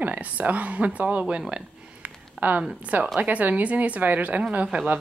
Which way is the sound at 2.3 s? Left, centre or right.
Right.